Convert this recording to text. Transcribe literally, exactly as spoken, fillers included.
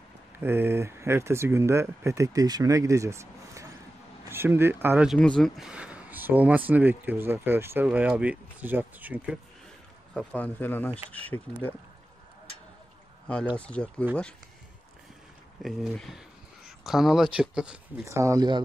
Ee, ertesi günde petek değişimine gideceğiz. Şimdi aracımızın soğumasını bekliyoruz arkadaşlar. Bayağı bir sıcaktı çünkü. Kapağını falan açtık şu şekilde. Hala sıcaklığı var. Ee, şu kanala çıktık. Bir kanal yardım.